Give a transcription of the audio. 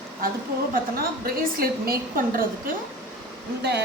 அது போக பார்த்தோன்னா பிரேஸ்லெட் மேக் பண்ணுறதுக்கு இந்த